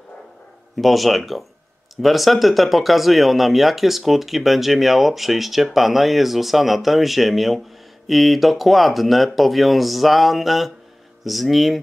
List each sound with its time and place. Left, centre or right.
0.7 s speech: centre